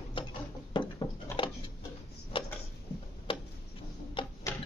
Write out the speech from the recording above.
(no speech)